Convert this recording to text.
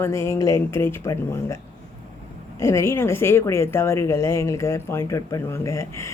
வந்து எங்களை என்கரேஜ் பண்ணுவாங்க. அதுமாதிரி நாங்கள் செய்யக்கூடிய தவறுகளை எங்களுக்கு பாயிண்ட் அவுட் பண்ணுவாங்க.